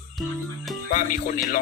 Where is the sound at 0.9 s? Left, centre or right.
Left.